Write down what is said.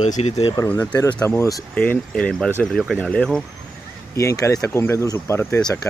City TV para el mundo entero, estamos en el embalse del río Cañaveralejo y Emcali está cumpliendo su parte de sacar